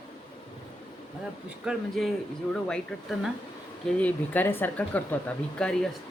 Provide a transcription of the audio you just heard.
मला पुष्कळ म्हणजे एवढं वाईट वाटतं ना की भिकाऱ्यासारखा करतो आता भिकारी.